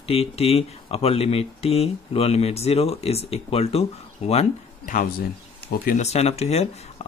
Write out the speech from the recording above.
T, upper limit T, lower limit 0 is equal to 1000. Hope you understand up to here.